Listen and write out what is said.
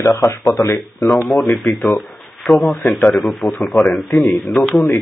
জেলা হাসপাতালে নবনির্মিত ট্রমা সেন্টারের উদ্বোধন করেন। তিনি নতুন এই